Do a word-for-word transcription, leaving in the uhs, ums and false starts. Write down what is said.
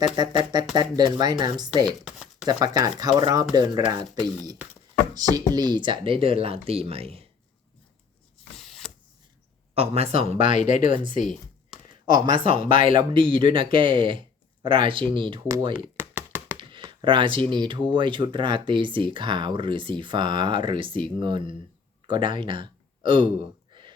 แต่แต่แต่แต่แต่เดินว่ายน้ำเสร็จ จะประกาศเข้ารอบเดินราตรี ชิลีจะได้เดินราตรีไหม ออกมาสองใบได้เดินสิ ออกมาสองใบแล้วดีด้วยนะแก ราชินีถ้วย ราชินีถ้วยชุดราตรีสีขาวหรือสีฟ้าหรือสีเงิน ก็ได้นะ เออ